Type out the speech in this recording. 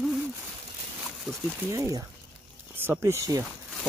Os pipinhos aí, ó. Só peixinho, ó.